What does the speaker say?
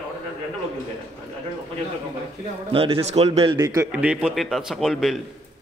No, this is Colbel. They put it at sa Colbel.